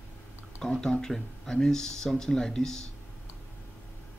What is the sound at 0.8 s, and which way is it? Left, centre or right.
Speech, centre.